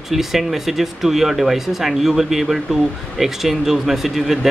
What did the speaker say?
Actually send messages to your devices, and you will be able to exchange those messages with them.